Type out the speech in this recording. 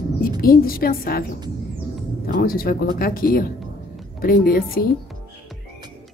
Indispensável. Então, a gente vai colocar aqui, ó, prender assim.